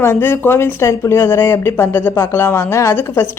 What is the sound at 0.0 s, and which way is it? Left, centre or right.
A woman's voice, left.